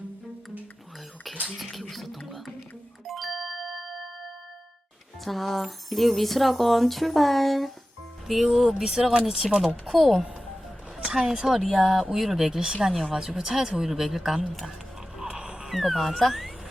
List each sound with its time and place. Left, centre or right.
1.5 s speech: centre
3.1 s music: centre
5.2 s speech: centre
11.1 s speech: centre
11.7 s speech: centre
12.5 s speech: centre
15.2 s music: right
15.7 s speech: centre